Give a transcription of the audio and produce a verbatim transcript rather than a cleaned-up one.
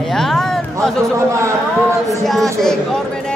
Ayan, masusubukan si Asik Ormene.